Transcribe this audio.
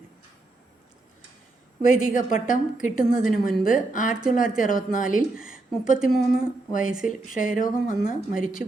വൈദിക പട്ടം കിട്ടുന്നതിനു മുൻപ് 1964-ൽ 33 വയസ്സിൽ ക്ഷയരോഗം വന്ന് മരിച്ചു.